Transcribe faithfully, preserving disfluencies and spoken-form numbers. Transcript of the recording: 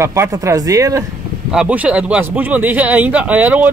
A pata traseira, a bucha, as buchas de bandeja ainda eram.